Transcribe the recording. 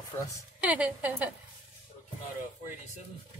For us. It'll come out of 487.